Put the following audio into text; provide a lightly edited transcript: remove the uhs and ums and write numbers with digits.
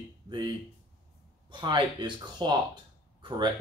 The pipe is clocked correctly.